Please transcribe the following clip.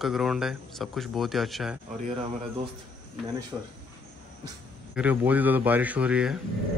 का ग्राउंड है, सब कुछ बहुत ही अच्छा है। और ये रहा हमारा दोस्त ज्ञानेश्वर। बहुत ही ज़्यादा बारिश हो रही है।